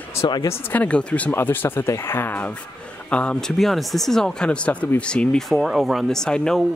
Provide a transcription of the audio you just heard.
So I guess let's kind of go through some other stuff that they have. To be honest, this is all kind of stuff that we've seen before over on this side. No